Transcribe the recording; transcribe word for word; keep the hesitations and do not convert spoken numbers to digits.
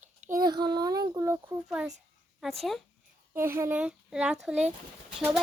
এই দেখুন অনেকগুলো কূপ আছে এখানে, রাত হলে সবাই।